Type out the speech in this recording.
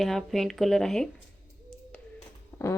हा faint colour आहे.